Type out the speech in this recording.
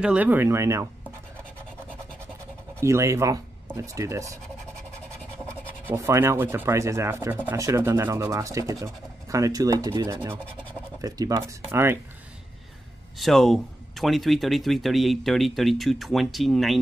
Delivering right now. 11. Let's do this. We'll find out what the price is after. I should have done that on the last ticket though. Kind of too late to do that now. 50 bucks. All right. So 23, 33, 38, 30, 32, 20, 9.